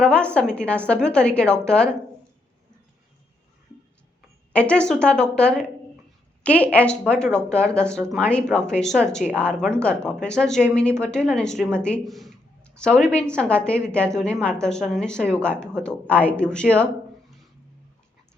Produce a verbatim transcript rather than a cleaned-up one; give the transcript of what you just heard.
પ્રવાસ સમિતિના સભ્યો તરીકે doctor H S Suthar, doctor K S Bhatt, doctor Dasharath Mali, professor જે આર વણકર, પ્રોફેસર જયમિની પટેલ અને શ્રીમતી સૌરીબેન સંગાતે વિદ્યાર્થીઓને માર્ગદર્શન અને સહયોગ આપ્યો હતો. આ એક દિવસીય.